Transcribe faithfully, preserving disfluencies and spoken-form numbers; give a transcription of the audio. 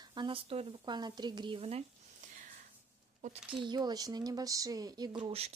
Она стоит буквально три гривны. Вот такие елочные небольшие игрушки.